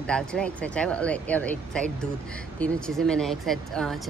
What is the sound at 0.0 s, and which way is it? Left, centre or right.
Speech, centre.